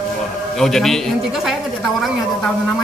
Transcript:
Oh, jadi yang tiga saya tidak tahu orangnya, tidak tahu nama.